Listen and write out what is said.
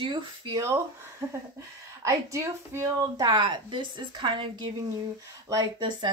I do feel that this is kind of giving you like the sense.